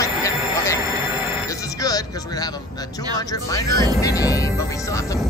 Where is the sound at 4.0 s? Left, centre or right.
Centre.